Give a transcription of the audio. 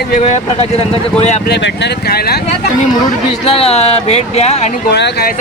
वेगवेगळ्या प्रकारचे रंगाचे गोळे आपल्याला भेटणार आहेत खायला. तुम्ही मुरुड बीचला भेट द्या आणि गोळ्या खायचा.